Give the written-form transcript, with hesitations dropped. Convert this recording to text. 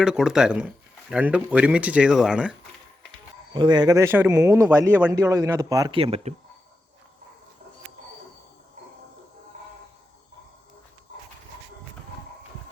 കൊടുത്തായിരുന്നു. രണ്ടും ഒരുമിച്ച് ചെയ്തതാണ്. അത് ഏകദേശം ഒരു 3 വലിയ വണ്ടിയോളം ഇതിനകത്ത് പാർക്ക് ചെയ്യാൻ പറ്റും.